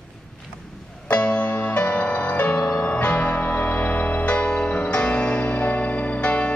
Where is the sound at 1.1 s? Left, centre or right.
Centre.